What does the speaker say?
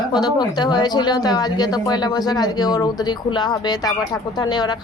পোদভোক্ত হয়েছিল। তো আজকে তো পয়লা বৈশাখ, আজকে ওর উদরি খোলা হবে। তারপর ঠাকুর থানে ওরা।